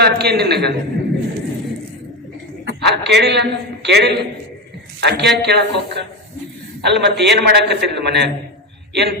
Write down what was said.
ಅಕ್ಕಿ ನಿನಗ? ಅಕ್ಕ ಕೇಳಿಲ್ಲ, ಕೇಳಿಲ್ಲ. ಅಕ್ಕಿ ಯಾಕೆ ಕೇಳಕ್ ಹೋಕ್ಕ? ಅಲ್ಲ, ಮತ್ತೆ ಏನ್ ಮಾಡಾಕತ್ತಿದ್ಲು ಮನ್ಯಾಗ? ಏನ್?